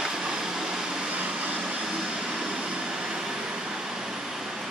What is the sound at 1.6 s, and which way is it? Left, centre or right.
Vacuum cleaner, centre.